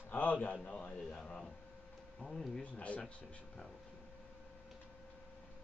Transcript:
Oh god, no, I did that wrong. Oh, you're using a sex station paddle tool.